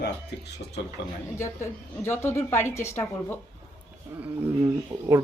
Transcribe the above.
আর্থিক সচ্ছলতা নাই। যতদূর পারি চেষ্টা করব। ওর।